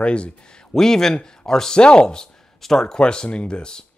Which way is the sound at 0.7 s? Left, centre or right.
Centre.